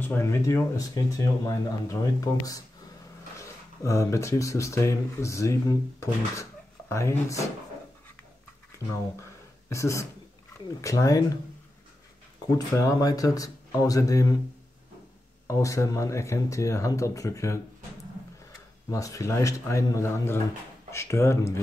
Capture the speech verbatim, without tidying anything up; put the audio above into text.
Zu einem Video. Es geht hier um eine Android-Box, äh, Betriebssystem sieben Punkt eins. Genau. Es ist klein, gut verarbeitet. Außerdem, außer man erkennt hier Handabdrücke, was vielleicht einen oder anderen stören wird.